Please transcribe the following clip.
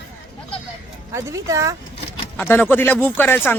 अद्विता, आता नको तिला बुक करायला सांग.